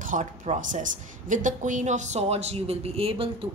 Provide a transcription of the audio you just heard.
thought process. With the Queen of Swords, you will be able to